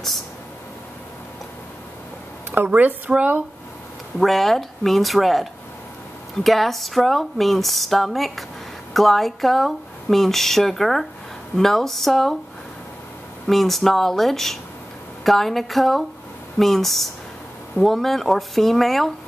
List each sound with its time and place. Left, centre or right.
2.5 s speech: right
4.2 s speech: centre
13.5 s speech: centre